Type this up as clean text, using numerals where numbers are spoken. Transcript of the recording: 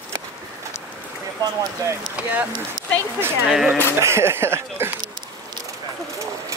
Be a fun one day. Yep. Thanks again.